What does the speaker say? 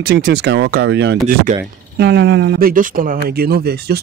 Think things can work out with you and this guy? No. Beg, just turn around again, no verse. Just.